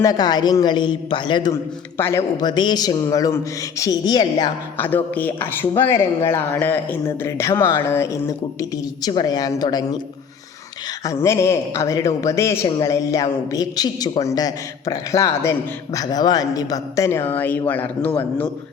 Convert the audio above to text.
കാര്യങ്ങളിൽ പലതും പല ഉപദേശങ്ങളും ശരിയല്ല, അതൊക്കെ അശുഭകരങ്ങളാണ് എന്ന് ദൃഢമാണ് എന്ന് കുട്ടി തിരിച്ചു പറയാൻ തുടങ്ങി. അങ്ങനെ അവരുടെ ഉപദേശങ്ങളെല്ലാം ഉപേക്ഷിച്ചുകൊണ്ട് പ്രഹ്ലാദൻ ഭഗവാന്റെ ഭക്തനായി വളർന്നു വന്നു.